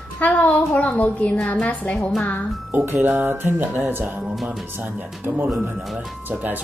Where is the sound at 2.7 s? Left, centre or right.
Right.